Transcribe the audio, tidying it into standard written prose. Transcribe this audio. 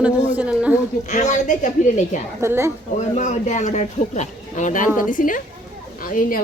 চেনেন না। আমার দেখা ফিরে নেই। তাহলে ওই মা ওইটা আমার ঠোকরা আমার ডালটা দিছি না এই।